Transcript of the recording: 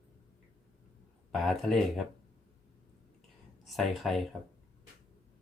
ปลาทะเลครับ ใส่ไข่ครับ